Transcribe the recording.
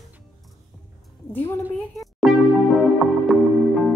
Do you want to be in here?